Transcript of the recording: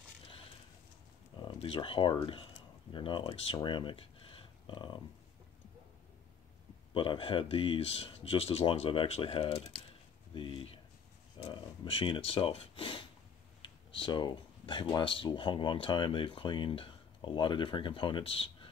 These are hard. They're not like ceramic. But I've had these just as long as I've actually had the machine itself. So they've lasted a long, long time. They've cleaned a lot of different components.